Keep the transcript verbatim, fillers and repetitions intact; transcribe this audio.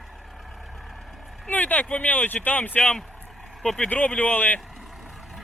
Ну і так по мелочі там, сям попідроблювали.